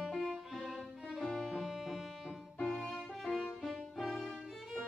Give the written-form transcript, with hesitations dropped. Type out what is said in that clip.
(no speech)